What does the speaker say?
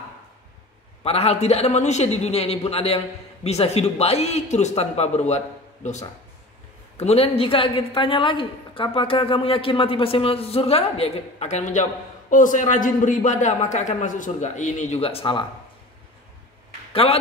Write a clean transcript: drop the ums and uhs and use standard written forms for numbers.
Padahal tidak ada manusia di dunia ini pun ada yang bisa hidup baik terus tanpa berbuat dosa. Kemudian jika kita tanya lagi, apakah kamu yakin mati pasti masuk surga? Dia akan menjawab, oh saya rajin beribadah maka akan masuk surga. Ini juga salah. Kalau